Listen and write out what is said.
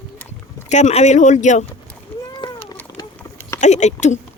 Come, I will hold you. Ay, ito.